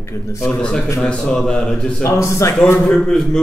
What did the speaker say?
Goodness. Oh, the second I saw that, I just said, I was just like, Stormtroopers.